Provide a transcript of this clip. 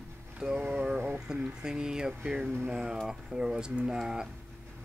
door open thingy up here? No, there was not.